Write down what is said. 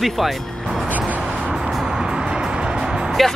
Be fine.